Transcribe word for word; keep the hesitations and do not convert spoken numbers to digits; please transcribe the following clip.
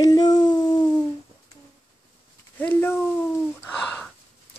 Hello. Hello.